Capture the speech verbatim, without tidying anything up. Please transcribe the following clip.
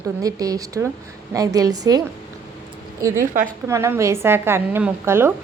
ఉంటుంది టేస్ట్ నాకు తెలిసి. ఇది ఫస్ట్ మనం వేసాక అన్ని ముక్కలు.